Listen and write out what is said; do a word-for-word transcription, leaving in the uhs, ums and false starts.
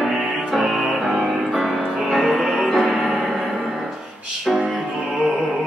し。